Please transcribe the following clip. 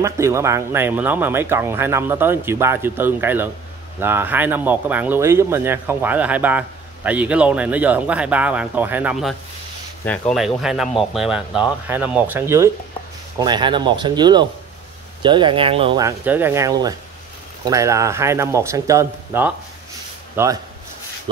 Mắc tiền các bạn, này mà nó mà mấy cần 2 năm nó tới 1,3 triệu, 1,4 triệu cây lượng. Là 251 các bạn lưu ý giúp mình nha, không phải là 23. Tại vì cái lô này nó giờ không có 23 bạn, toàn 25 thôi. Nè, con này cũng 251 này bạn, đó, 251 sang dưới. Con này 251 sang dưới luôn. Chế ra ngang luôn các bạn, chế ra ngang luôn này. Con này là 251 sang trên, đó. Rồi.